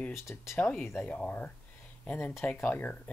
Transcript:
Use to tell you they are, and then take all your